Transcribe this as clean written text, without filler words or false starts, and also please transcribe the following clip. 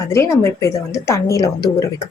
மாதிரி நம்ம இப்போ இதை வந்து தண்ணியில் வந்து ஊற வைக்க.